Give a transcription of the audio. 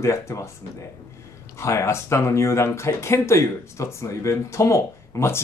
でやってますんで、はい、明日の入団会見という一つのイベントも待ち。